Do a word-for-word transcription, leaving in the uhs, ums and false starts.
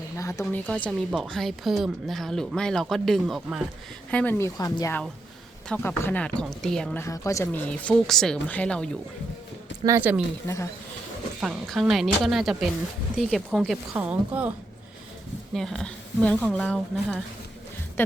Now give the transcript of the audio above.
นะคะ ตรงนี้ก็จะมีเบาะให้เพิ่มนะคะ หรือไม่เราก็ดึงออกมาให้มันมีความยาวเท่ากับขนาดของเตียงนะคะ ก็จะมีฟูกเสริมให้เราอยู่ น่าจะมีนะคะ ฝั่งข้างในนี้ก็น่าจะเป็นที่เก็บของเก็บของก็ เนี่ยค่ะ เหมือนของเรานะคะ แต่